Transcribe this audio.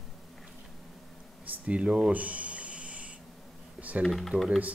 Estilos selectores.